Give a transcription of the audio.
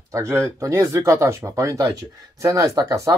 Także to nie jest zwykła taśma, pamiętajcie. Cena jest taka sama.